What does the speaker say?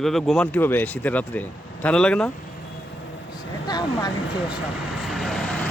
এভাবে ঘুমান কিভাবে শীতের রাত্রে? ঠান্ডা লাগে না? সেটা মালিকের সব।